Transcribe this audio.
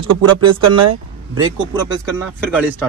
इसको पूरा प्रेस करना है, ब्रेक को पूरा प्रेस करना, फिर गाड़ी स्टार्ट।